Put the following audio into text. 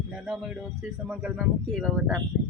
ન મળ્યો શિવ મંગલમાં મૂકી આવ્યા હતા આપણે.